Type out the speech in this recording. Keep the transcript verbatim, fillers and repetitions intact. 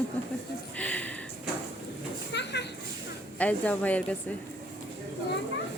এই যাও ভাইয়ের কাছে।